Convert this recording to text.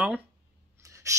No.